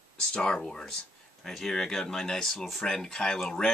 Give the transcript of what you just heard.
Star Wars. Right here I got my nice little friend Kylo Ren.